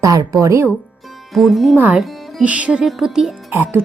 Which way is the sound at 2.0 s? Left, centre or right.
Centre.